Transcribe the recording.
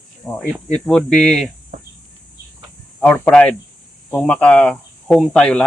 Oh, it would be our pride kung maka-home tayo lahat.